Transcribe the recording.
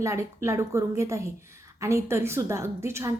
लाडू करून घेत आहे आणि तरीसुद्धा अगदी छान.